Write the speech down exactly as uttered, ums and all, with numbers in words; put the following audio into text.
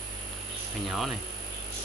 Hơi nhỏ này.